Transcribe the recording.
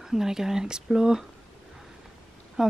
I'm going to go and explore. Oh,